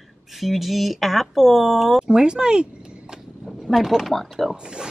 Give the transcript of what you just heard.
Fuji apple. Where's my bookmark though?